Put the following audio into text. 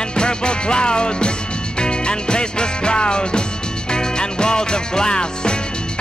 And purple clouds and faceless crowds and walls of glass.